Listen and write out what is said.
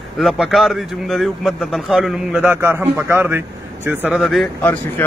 له پکار دی چې موږ د دې حکومت د تنخوا لو، نو موږ له دا کار هم پکار دی چې سره د دې هر شي.